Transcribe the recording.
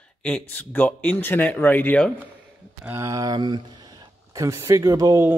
It's got internet radio, configurable.